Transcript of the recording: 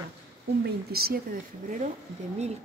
Un 27 de febrero de